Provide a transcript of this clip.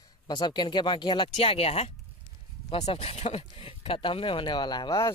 बस अब केनके बाकी है, लगचिया गया है, बस अब खत्म में होने वाला है बस।